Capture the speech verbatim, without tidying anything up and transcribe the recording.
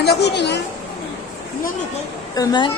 Ne koydun ha? Ömer.